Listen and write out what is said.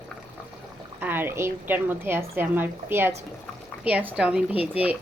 আর এইটার মধ্যে আছে আমার পেঁয়াজটাও আমি ভেজে।